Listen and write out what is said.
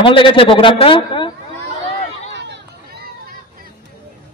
কেমন লেগেছে প্রোগ্রামটা?